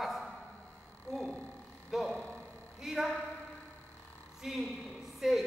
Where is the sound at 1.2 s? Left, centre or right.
Left.